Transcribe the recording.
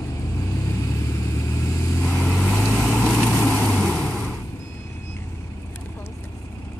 Close this.